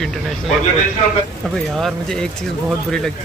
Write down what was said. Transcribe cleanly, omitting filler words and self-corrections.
International airport. अबे यार मुझे एक चीज़ बहुत बुरी लगती।